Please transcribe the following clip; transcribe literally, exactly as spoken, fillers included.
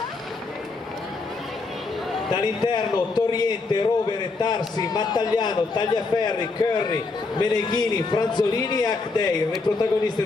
Dall'interno Torriente, Rovere, Tarsi, Mattagliano, Tagliaferri, Curry, Meneghini, Franzolini e Akdeir, le protagoniste.